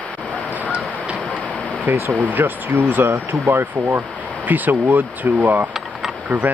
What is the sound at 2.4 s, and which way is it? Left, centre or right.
Speech, right.